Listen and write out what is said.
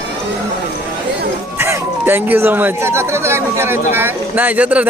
Thank you so much. नाही, जत्रा.